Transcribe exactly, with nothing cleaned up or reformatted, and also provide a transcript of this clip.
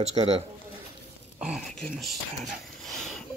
It's got a, oh my goodness, God.